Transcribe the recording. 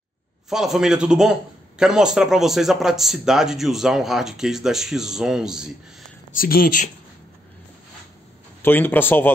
Fala, família, tudo bom? Quero mostrar para vocês a praticidade de usar um hard case da X11. Seguinte, tô indo para Salvador.